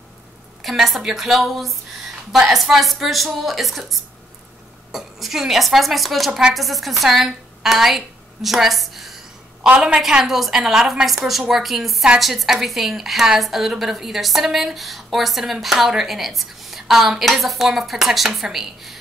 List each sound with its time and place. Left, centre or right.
0.6 s a woman's voice: centre
6.5 s a sound: centre
9.8 s a woman's voice: centre
10.0 s a woman's voice: centre